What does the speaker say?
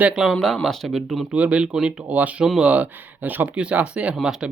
দেখলাম আমরা master bedroom 2 এর বেলকনি, ওয়াশরুম সব কিছু আছে। এখন মাস্টার।